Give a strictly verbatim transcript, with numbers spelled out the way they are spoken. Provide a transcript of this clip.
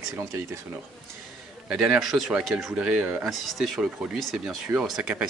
Excellente qualité sonore. La dernière chose sur laquelle je voudrais insister sur le produit, c'est bien sûr sa capacité.